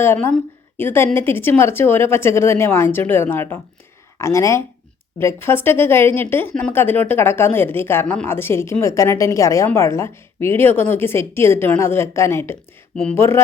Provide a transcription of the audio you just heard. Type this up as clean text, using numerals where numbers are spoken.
കാരണം ഇത് തന്നെ തിരിച്ച് മറിച്ച് ഓരോ പച്ചക്കറി തന്നെ വാങ്ങിച്ചുകൊണ്ട് വരുന്നത് കേട്ടോ. അങ്ങനെ ബ്രേക്ക്ഫാസ്റ്റൊക്കെ കഴിഞ്ഞിട്ട് നമുക്കതിലോട്ട് കടക്കാമെന്ന് കരുതി. കാരണം അത് ശരിക്കും വെക്കാനായിട്ട് എനിക്ക് അറിയാൻ പാടില്ല. വീഡിയോ ഒക്കെ നോക്കി സെറ്റ് ചെയ്തിട്ട് വേണം അത് വെക്കാനായിട്ട്. മുമ്പൊരു.